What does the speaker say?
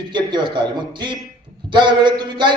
इतके इतके वाजता आले. मग ती त्या वेळेत तुम्ही काय?